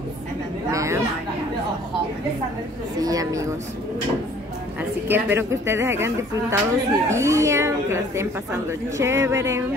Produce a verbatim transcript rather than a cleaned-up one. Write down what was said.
Vean. Sí, amigos. Así que espero que ustedes hayan disfrutado su día, que la estén pasando chévere.